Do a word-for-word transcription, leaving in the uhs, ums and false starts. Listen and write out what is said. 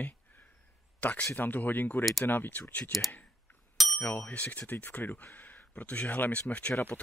Tak si tam tu hodinku dejte navíc určitě. Jo, jestli chcete jít v klidu. Protože hele, my jsme včera potkali